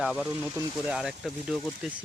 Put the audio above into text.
আবারও নতুন করে আর একটা ভিডিও করতেছি।